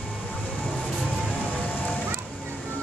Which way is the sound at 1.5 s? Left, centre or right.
Left.